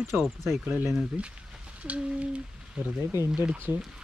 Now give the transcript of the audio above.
ചോപ്പ് സൈക്കിളല്ലേ ഇത്? വെറുതെ പെയിന്റ് അടിച്ചു.